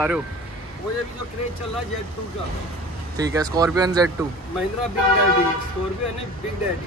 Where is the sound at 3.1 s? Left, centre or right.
Centre.